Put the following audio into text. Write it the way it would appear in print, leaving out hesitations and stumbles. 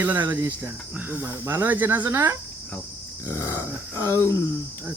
খেলে দেখো জিনিসটা খুব ভালো ভালো হয়েছে না শোনা? খাও।